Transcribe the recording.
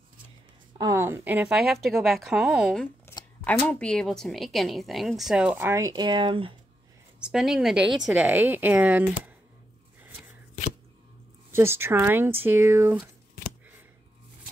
And if I have to go back home, I won't be able to make anything. So I am spending the day today and just trying to